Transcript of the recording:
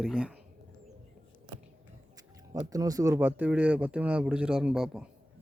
இருக்கேன். 10 நிமிஷத்துக்கு ஒரு 10 வீடியோ 10 மணி நேரம் பிடிச்சிட்டாருன்னு பார்ப்போம்.